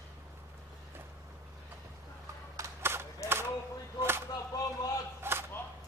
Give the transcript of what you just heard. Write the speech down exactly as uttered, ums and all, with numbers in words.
Again, all three close to that bomb, lads.